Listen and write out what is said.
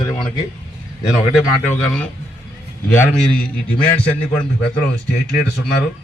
మనకి నేను ఒకటే మాట ఇవ్వగలను. ఈవేళ మీరు ఈ డిమాండ్స్ అన్నీ కూడా మీ పెద్దలు స్టేట్ లీడర్స్ ఉన్నారు.